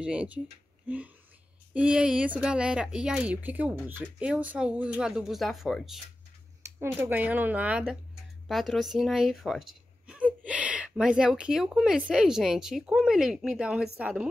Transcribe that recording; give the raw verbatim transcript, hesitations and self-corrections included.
Gente. E é isso, galera. E aí, o que que eu uso? Eu só uso adubos da Forte. Não tô ganhando nada. Patrocina aí, Forte. Mas é o que eu comecei, gente. E como ele me dá um resultado muito